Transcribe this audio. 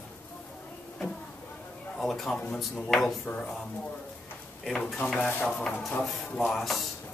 All the compliments in the world for able to come back off of a tough loss.